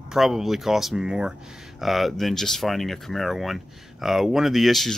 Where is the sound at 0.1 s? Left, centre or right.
Centre.